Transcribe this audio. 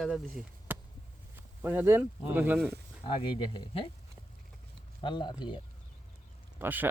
হাজার দিছি। পয়সা দেন দেখলাম। আগেই দেখে, হ্যাঁ, পাল্লা প্লেয়ার। পাঁচশো।